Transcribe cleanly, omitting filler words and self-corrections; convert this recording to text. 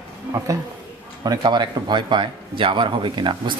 ওকে, অনেকে আবার একটু ভয় পায় যে আবার হবে কিনা, বুঝতে।